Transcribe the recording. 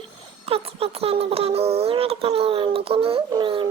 పచ్చి పచ్చిగా నిద్రనే పడతలేదు. అందుకనే.